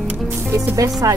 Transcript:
It's the best size.